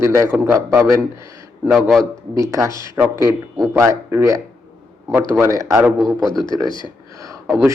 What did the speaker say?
দিলে এখন পাবেন নগদ, বিকাশ, রকেট, উপায়, রিয়া। বর্তমানে আরও বহু পদ্ধতি রয়েছে। অবশ্যই।